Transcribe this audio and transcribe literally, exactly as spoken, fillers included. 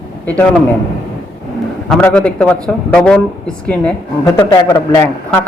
এটা হলো মেন। আমরা কেউ দেখতে পাচ্ছ ডবল স্ক্রিনে ভেতরটা একবার ব্ল্যাঙ্ক, ফাঁকা।